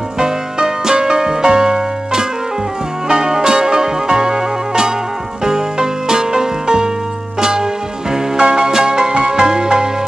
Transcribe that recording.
(no speech)